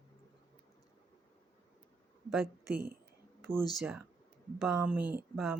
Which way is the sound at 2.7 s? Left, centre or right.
Right.